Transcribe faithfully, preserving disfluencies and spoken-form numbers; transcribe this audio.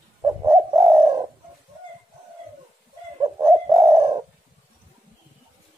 (no speech)